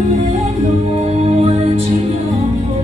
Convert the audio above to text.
(no speech)